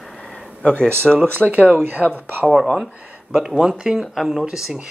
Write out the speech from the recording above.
Okay, so it looks like we have power on, but one thing I'm noticing